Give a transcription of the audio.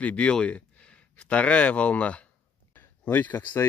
Белые. Вторая волна. Смотрите, как стоит.